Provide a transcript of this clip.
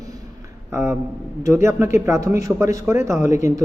যদি আপনাকে প্রাথমিক সুপারিশ করে তাহলে কিন্তু